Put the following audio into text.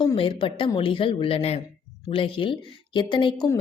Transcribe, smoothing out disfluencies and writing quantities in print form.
மேற்பட்ட மொழிகள் உள்ளன. உலகில் எத்தனைக்கும்.